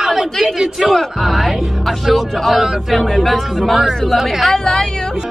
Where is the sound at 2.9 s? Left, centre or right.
Centre.